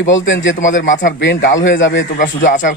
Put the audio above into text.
বলতেন যে তোমাদের মাথার ব্রেন ডাল হয়ে যাবে, তোমরা শুধু আচার।